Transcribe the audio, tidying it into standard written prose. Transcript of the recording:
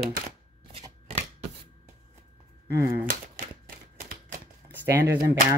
Standards and boundaries.